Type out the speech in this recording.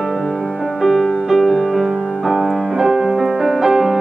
(no speech)